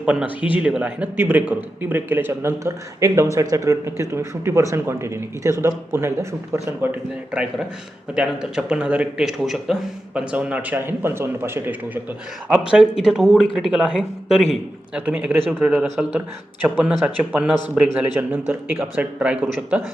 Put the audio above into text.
50 ही जी level आहे ना, ती ब्रेक करू. ती ब्रेक केल्याच्या नंतर एक डाऊनसाईडचा ट्रेड नक्कीच तुम्ही 50% क्वांटिटीने, इथे सुद्धा पुन्हा एकदा 50% क्वांटिटीने ट्राय करा. मग त्यानंतर 56,000 एक टेस्ट होऊ शकतं, 55,800 आहे आणि 55,500 टेस्ट होऊ शकतं. अपसाईड इथे थोडी क्रिटिकल आहे, तरीही तुम्ही ॲग्रेसिव्ह ट्रेडर असाल तर 56,750 ब्रेक झाल्याच्या नंतर एक अपसाईड ट्राय करू शकता.